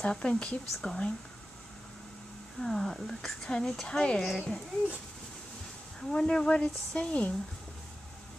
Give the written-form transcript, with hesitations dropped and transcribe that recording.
Up and keeps going. Oh, it looks kind of tired. I wonder what it's saying.